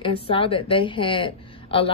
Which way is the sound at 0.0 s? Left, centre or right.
Centre.